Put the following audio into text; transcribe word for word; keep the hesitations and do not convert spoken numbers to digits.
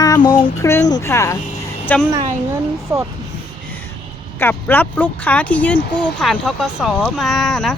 ห้าโมงครึ่งค่ะ จำหน่ายเงินสด กับรับลูกค้าที่ยื่นกู้ผ่านธกสมานะ